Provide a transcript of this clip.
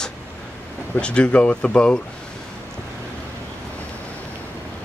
which do go with the boat.